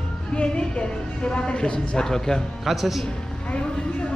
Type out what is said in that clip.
Viene y te va a atender. Schlüssel, okay. Gracias.